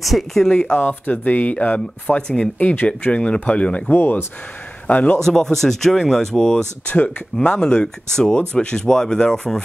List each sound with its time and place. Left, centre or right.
0.0 s speech: centre
0.7 s speech: left
3.9 s speech: left
4.8 s a man's voice: left
5.2 s speech: centre